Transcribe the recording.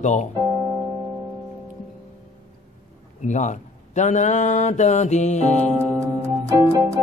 哆，你看，噔噔噔滴。